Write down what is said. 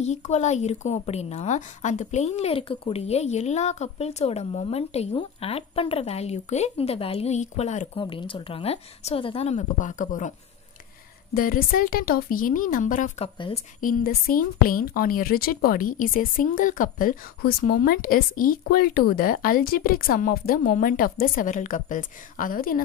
ஈக்குவலாக இருக்கும் அப்படின்னா, அந்த பிளெயினில் இருக்கக்கூடிய எல்லா கப்பிள்ஸோட மொமெண்ட்டையும் ஆட் பண்ணுற வேல்யூக்கு இந்த வேல்யூ ஈக்குவலாக இருக்கும் அப்படின்னு சொல்கிறாங்க. ஸோ அதை தான் நம்ம இப்போ பார்க்க போகிறோம். The resultant of any number of couples in the same plane on a rigid body is a single couple whose moment is equal to the algebraic sum of the moment of the several couples. அதாவது என்ன?